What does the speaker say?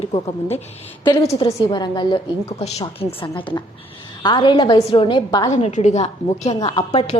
కోరుకోకముందే తెలుగు చిత్రసీమ రంగంలో ఇంకొక షాకింగ్ సంఘటన. 6 ఏళ్ల వయసులోనే బాలనటుడిగా, ముఖ్యంగా అప్పట్లో.